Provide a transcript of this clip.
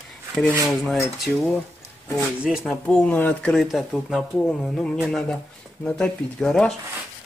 Хрен его знает чего. Вот здесь на полную открыто, тут на полную. Ну, мне надо натопить гараж.